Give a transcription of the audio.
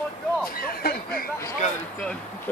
Just got it done.